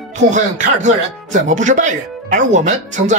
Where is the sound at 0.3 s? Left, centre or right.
Right.